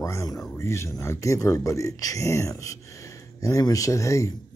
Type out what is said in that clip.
Rhyme and a reason. I gave everybody a chance. And I even said, hey,